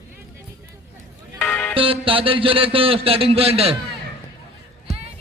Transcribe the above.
তো তাড়াতাড়ি চলে এসো স্টার্টিং পয়েন্টে।